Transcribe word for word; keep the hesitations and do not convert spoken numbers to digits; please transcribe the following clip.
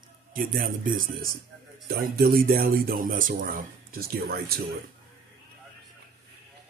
Get down to business. Don't dilly-dally, don't mess around. Just get right to it.